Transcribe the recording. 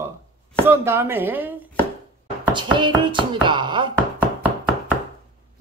썬 다음에 채를 칩니다.